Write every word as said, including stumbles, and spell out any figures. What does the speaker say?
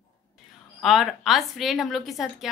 और आज फ्रेंड हम लोग के साथ क्या।